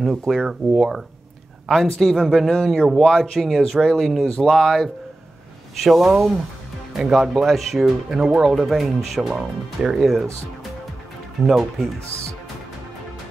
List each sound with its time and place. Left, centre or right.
0.0 s speech: centre
1.7 s speech: centre
4.4 s speech: centre
5.8 s speech: centre
8.4 s speech: centre
8.6 s speech: centre
11.4 s speech: centre